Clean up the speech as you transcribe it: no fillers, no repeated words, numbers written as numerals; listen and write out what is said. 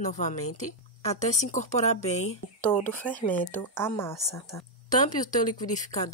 Novamente, até se incorporar bem todo o fermento à massa. Tampe o teu liquidificador.